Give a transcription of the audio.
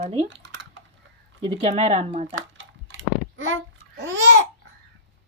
ఇది కెమెరా అన్నమాట.